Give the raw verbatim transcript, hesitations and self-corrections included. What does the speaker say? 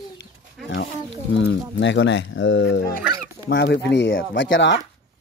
អោនេះកូននេះអឺមកភាពគ្នាសប្បាយចិត្តអត់?